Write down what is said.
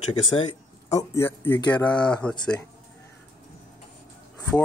Check us out. Oh, yeah, you get, let's see, 4.